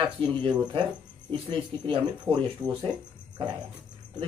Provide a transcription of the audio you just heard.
Oxygen की जरूरत है, इसलिए इसकी क्रिया हमने 4H2O से कराया। तो।